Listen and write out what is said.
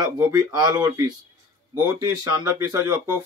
वो भी all over piece, बहुत ही शानदार पीस है जो आपको।